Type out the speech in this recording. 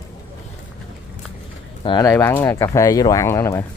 Ở đây bán cà phê với đồ ăn nữa nè bạn.